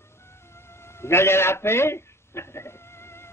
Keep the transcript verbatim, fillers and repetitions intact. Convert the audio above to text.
Vous allez à la pêche?